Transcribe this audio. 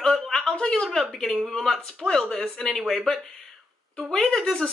I'll tell you a little bit about the beginning. We will not spoil this in any way, but the way that this is